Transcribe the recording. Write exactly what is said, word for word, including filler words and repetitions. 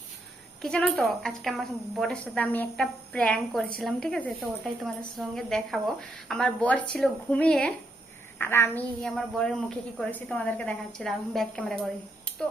কি জানো তো, আজকে আমার বরের সাথে আমি একটা প্র্যাঙ্ক করেছিলাম, ঠিক আছে? তো ওটাই তোমাদের সঙ্গে দেখাবো। আমার বর ছিল ঘুমিয়ে, আর আমি আমার বরের মুখে কি করেছি তোমাদেরকে দেখাচ্ছিলাম ব্যাক ক্যামেরা করে। তো।